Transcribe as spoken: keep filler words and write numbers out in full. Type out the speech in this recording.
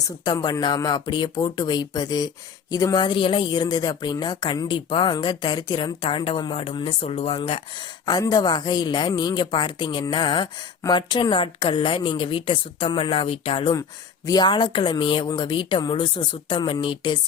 சுத்தம் பண்ணாம அப்படியே போட்டு வைப்பது, இது மாதிரியெல்லாம் இருந்தது அப்படின்னா கண்டிப்பா அங்க தரித்திரம் தாண்டவமாடும்னு சொல்லுவாங்க. அந்த வகையில நீங்க பார்த்தீங்கன்னா மற்ற நாட்கள்ல நீங்க வீட்டை சுத்தம் பண்ணாவிட்டாலும் வியாழக்கிழமையே உங்க வீட்டை முழுசும் சுத்தம் பண்ணிட்டு.